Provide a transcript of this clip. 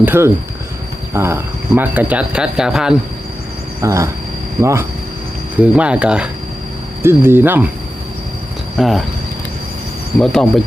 นเทิง มักกะจัด ขัดกะผ่าน เนาะ ถืกมากะยินดีนำ บ่ต้องไป